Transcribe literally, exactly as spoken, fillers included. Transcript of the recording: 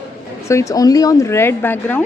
So it's only on red background.